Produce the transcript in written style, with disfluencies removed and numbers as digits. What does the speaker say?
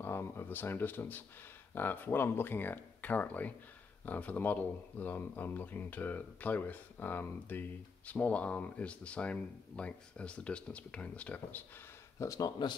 Arm of the same distance. For what I'm looking at currently, for the model that I'm looking to play with, the smaller arm is the same length as the distance between the steppers. That's not